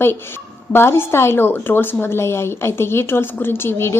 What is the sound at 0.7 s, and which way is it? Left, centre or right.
A woman's voice, left.